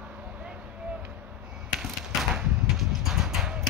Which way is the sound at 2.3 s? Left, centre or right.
Centre.